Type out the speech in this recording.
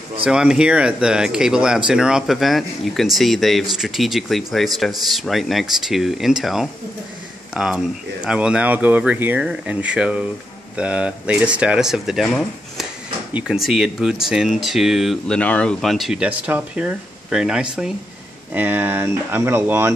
So I'm here at the CableLabs Interop event. You can see they've strategically placed us right next to Intel. I will now go over here and show the latest status of the demo. You can see it boots into Linaro Ubuntu Desktop here very nicely. And I'm going to launch.